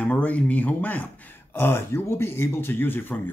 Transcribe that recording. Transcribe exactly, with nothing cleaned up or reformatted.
Camera in MiHome app. Uh, you will be able to use it from your